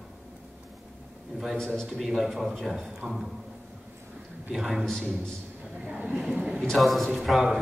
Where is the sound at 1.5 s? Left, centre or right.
Centre.